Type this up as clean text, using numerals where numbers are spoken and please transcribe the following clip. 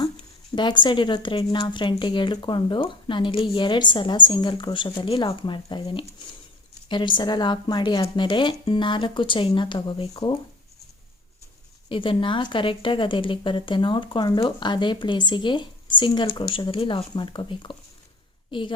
Back side ಇರೋ ಥ್ರೆಡ್ನ ಫ್ರಂಟಿಗೆ ಎಳ್ಕೊಂಡು ನಾನಿಲ್ಲಿ ಎರಡು ಸಲ ಸಿಂಗಲ್ ಕ್ರೋಶದಲ್ಲಿ ಲಾಕ್ ಮಾಡ್ತಾಯಿದ್ದೀನಿ. ಎರಡು ಸಲ ಲಾಕ್ ಮಾಡಿ ಆದಮೇಲೆ ನಾಲ್ಕು ಚೈನ್ನ ತಗೋಬೇಕು. ಇದನ್ನು ಕರೆಕ್ಟಾಗಿ ಅದು ಎಲ್ಲಿಗೆ ಬರುತ್ತೆ ನೋಡಿಕೊಂಡು ಅದೇ ಪ್ಲೇಸಿಗೆ ಸಿಂಗಲ್ ಕ್ರೋಶದಲ್ಲಿ ಲಾಕ್ ಮಾಡ್ಕೋಬೇಕು. ಈಗ.